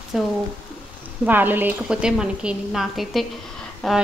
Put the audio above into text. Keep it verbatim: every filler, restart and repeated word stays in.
So వాళ్ళు లేకపోతే మనకి, నాకైతే.